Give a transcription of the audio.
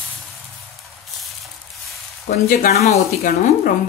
கொஞ்சம் கனமாக ஊற்றிக்கணும், ரொம்ப.